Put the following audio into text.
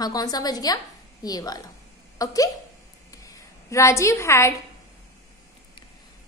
कौन सा बच गया? ये वाला। Okay, Rajiv had.